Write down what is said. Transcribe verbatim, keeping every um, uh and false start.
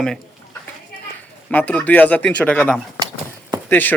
মাত্র দুই হাজার তিনশো টাকা দাম, তেইশশো।